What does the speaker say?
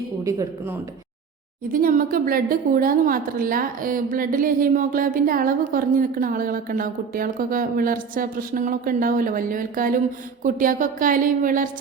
കൂടി കിടക്കണമുണ്ട്. ഇത് നമുക്ക് ബ്ലഡ് കൂടാന്ന് മാത്രമല്ല, ബ്ലഡിൽ ഹീമോഗ്ലോബിൻ്റെ അളവ് കുറഞ്ഞ് നിൽക്കുന്ന ആളുകളൊക്കെ ഉണ്ടാവും. കുട്ടികൾക്കൊക്കെ വിളർച്ച പ്രശ്നങ്ങളൊക്കെ ഉണ്ടാവുമല്ലോ. വലിയവർക്കായാലും കുട്ടികൾക്കൊക്കെ ആയാലും ഈ വിളർച്ച.